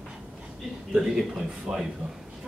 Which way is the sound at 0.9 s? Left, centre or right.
Centre.